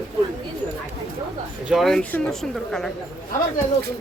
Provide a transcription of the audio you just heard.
অনেক সুন্দর সুন্দর কালার।